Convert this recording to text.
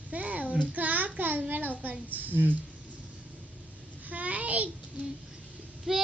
ஒரு காக்கா அது மேலே உட்காந்துச்சு. ஹாய்.